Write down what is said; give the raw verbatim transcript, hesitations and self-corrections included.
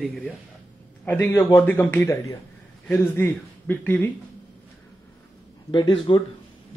Area. I think you have got the complete idea. Here is the big T V. Bed is good.